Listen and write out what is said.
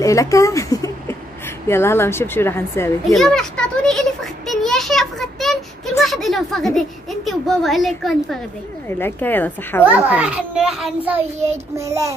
لك. يلا هلا نشوف شو رح نساوي. اليوم رح تعطوني الي فخدتين، يحيى فخدتين، كل واحد له فخده، انت وبابا لكم فخده. لك يلا صحة وعافية. والله رح نسوي عيد ميلاد.